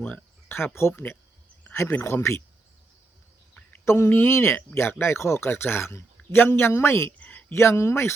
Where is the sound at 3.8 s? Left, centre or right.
Left.